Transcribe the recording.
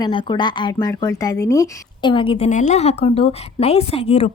ಕೂಡ ಆ್ಯಡ್ ಮಾಡ್ಕೊಳ್ತಾ ಇದ್ದೀನಿ. ಇವಾಗ ಇದನ್ನೆಲ್ಲ ಹಾಕ್ಕೊಂಡು ನೈಸಾಗಿ.